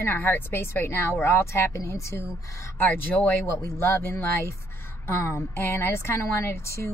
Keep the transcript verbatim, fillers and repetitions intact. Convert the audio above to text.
In our heart space right now. We're all tapping into our joy, what we love in life. Um, and I just kinda wanted to